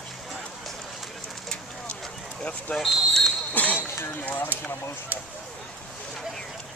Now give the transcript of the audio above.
Effed up, insecure, neurotic, and emotional.